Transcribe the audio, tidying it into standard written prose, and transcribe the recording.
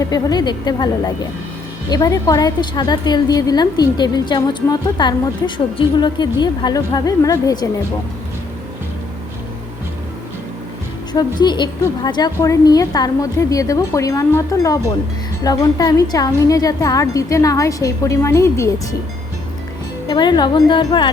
হলে দেখতে ভালো লাগে। এবারে কড়াইতে সাদা তেল দিয়ে দিলাম 3 টেবিল চামচ মতো। তার মধ্যে সবজিগুলোকে দিয়ে ভালোভাবে আমরা ভেজে নেব। সবজি একটু ভাজা করে নিয়ে তার মধ্যে দিয়ে দেবো পরিমাণ মতো লবণ। লবণটা আমি চাউমিনে যাতে আর দিতে না হয় সেই পরিমাণেই দিয়েছি। এবারে লবণ দেওয়ার পর।